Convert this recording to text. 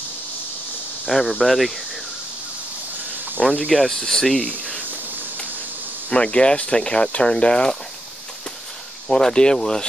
Hi everybody, I wanted you guys to see my gas tank, how it turned out. What I did was